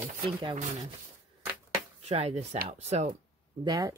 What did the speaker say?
I think I want to try this out. So that